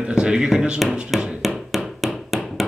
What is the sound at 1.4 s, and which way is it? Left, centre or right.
Hammer, centre.